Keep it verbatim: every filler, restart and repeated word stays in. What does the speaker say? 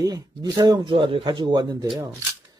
미사용 주화를 가지고 왔는데요.